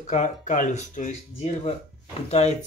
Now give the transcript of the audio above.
Каллюс, то есть дерево пытается.